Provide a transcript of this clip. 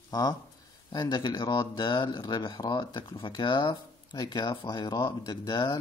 ها عندك الإيراد دال، الربح راء، التكلفة كاف، هي كاف وهي راء، بدك دال.